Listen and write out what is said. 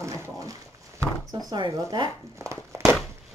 On my phone. So sorry about that.